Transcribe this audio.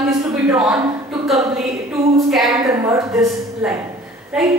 Is to be drawn to complete, to scan convert this line, right?